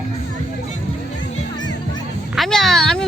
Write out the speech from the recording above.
আমি।